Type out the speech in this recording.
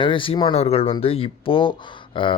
எனவே சீமான் அவர்கள் வந்து இப்போது